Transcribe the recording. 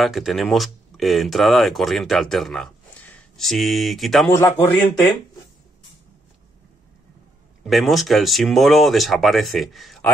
Que tenemos entrada de corriente alterna. Si quitamos la corriente, vemos que el símbolo desaparece.